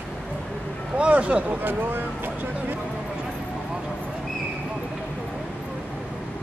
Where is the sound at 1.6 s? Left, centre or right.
Right.